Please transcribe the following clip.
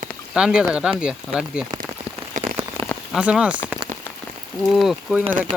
টান দিয়া জায়গা, টান দিয়া, রাখ দিয়া। আছে মাছ। ও কই মাছ একটা।